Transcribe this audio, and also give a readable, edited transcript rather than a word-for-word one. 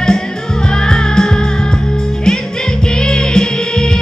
दुआ इस दिल की।